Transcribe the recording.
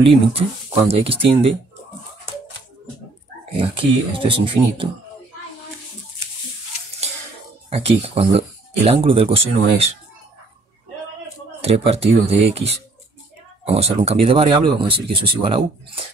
Límite cuando x tiende aquí, esto es infinito. Aquí, cuando el ángulo del coseno es 3 partidos de x, vamos a hacer un cambio de variable, vamos a decir que eso es igual a u.